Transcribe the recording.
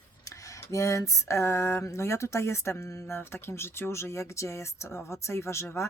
Więc no ja tutaj jestem w takim życiu, żyję, gdzie jest owoce i warzywa.